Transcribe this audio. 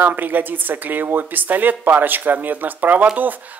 Нам пригодится клеевой пистолет, парочка медных проводов.